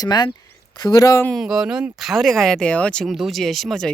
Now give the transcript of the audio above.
그런 거는 가을에 가야 돼요. 지금 노지에 심어져.